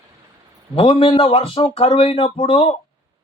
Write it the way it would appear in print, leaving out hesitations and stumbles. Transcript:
భూమి మీద వర్షం కరువైనప్పుడు.